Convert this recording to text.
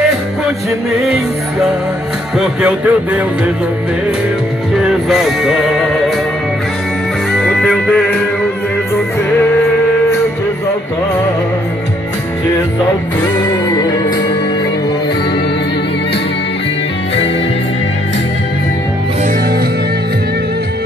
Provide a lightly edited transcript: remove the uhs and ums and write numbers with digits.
Continência, porque o teu Deus resolveu te exaltar. O teu Deus resolveu te exaltar, te exaltou.